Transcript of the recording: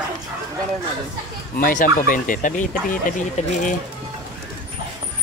May 10-20. Tabi, tabi, tabi, tabi.